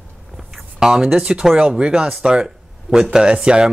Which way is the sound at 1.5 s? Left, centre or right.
Right.